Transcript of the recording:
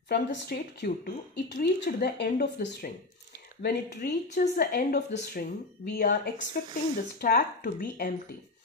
From the state Q2, it reached the end of the string. When it reaches the end of the string, we are expecting the stack to be empty.